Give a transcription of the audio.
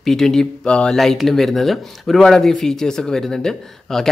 P20 ലൈറ്റിലും വരുന്നത്. ഒരുപാടധികം ഫീച്ചേഴ്സൊക്കെ വരുന്നുണ്ട്.